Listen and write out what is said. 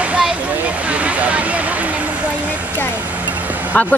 Guys हमने खाना खा लिया, अब हमने मंगवाई है चाय। आपको।